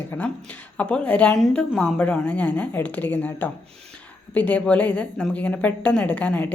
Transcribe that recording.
അപ്പോൾ 2 മാമ്പഴമാണ് ഞാൻ എടുത്തിരിക്കുന്നത് കേട്ടോ. അപ്പോൾ ഇതേപോലെ ഇത് നമുക്കിങ്ങനെ പെട്ടെന്ന് എടുക്കാനായിട്ട്.